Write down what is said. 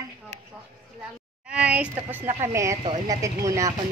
Opo. Salamat. Guys, tapos na kami. Ito, hinatid muna ako.